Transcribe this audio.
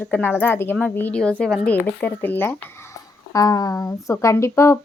இருக்கனால தான் அதிகமாக வீடியோஸே வந்து எடுக்கிறதில்ல. ஸோ கண்டிப்பாக.